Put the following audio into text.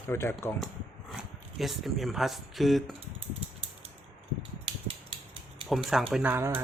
ออกจากกล่อง SMM Plus คือ ผมสั่งไปนานแล้วนะ